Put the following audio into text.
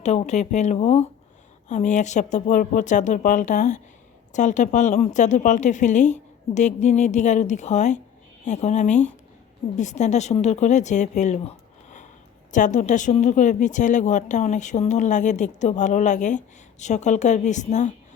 উঠে ফেলবো। আমি এক সপ্তাহ পর পর চাদর পাল্টে ফেলি, দু একদিন এদিক আর ওদিক হয়। এখন আমি বিছনাটা সুন্দর করে ঝেড়ে ফেলবো। চাদরটা সুন্দর করে বিছাইলে ঘরটা অনেক সুন্দর লাগে, দেখতেও ভালো লাগে। সকালকার বিছনা।